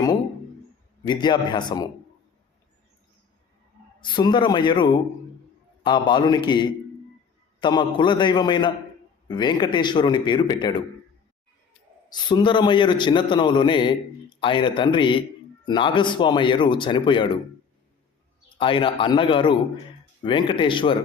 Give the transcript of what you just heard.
విద్యాభ్యాసము. సుందరమయ్యరు ఆ బాలునికి తమ కులదైవమైన వెంకటేశ్వరుని పేరు పెట్టాడు. సుందరమయ్యరు చిన్నతనంలోనే ఆయన తండ్రి నాగస్వామయ్యరు చనిపోయాడు. ఆయన అన్నగారు వెంకటేశ్వర్.